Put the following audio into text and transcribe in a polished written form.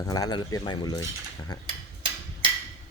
ทางร้านเราเปลี่ยนใหม่หมดเลยนะฮะ